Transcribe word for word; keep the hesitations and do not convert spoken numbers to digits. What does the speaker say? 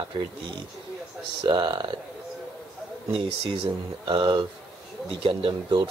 After the uh, new season of the Gundam Build.